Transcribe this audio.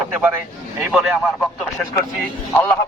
করতে পারে। এই বলে আমার বক্তব্য শেষ করছি। আল্লাহ।